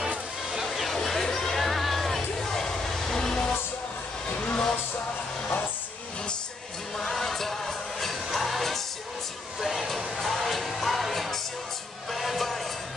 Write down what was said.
Nossa, nossa, assim você me mata. Ai, se eu te pego, ai, ai, se eu te pego, ai.